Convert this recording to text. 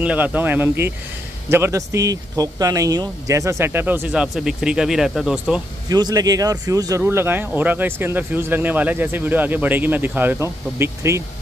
लगाता हूँ MM की, ज़बरदस्ती ठोकता नहीं हूँ, जैसा सेटअप है उस हिसाब से बिग थ्री का भी रहता है दोस्तों। फ्यूज़ लगेगा और फ्यूज़ ज़रूर लगाएं, ओरा का इसके अंदर फ्यूज़ लगने वाला है। जैसे वीडियो आगे बढ़ेगी मैं दिखा देता हूँ। तो बिग थ्री।